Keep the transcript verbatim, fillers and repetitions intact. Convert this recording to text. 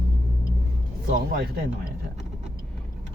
สองร้อยก็ได้หน่อยแท้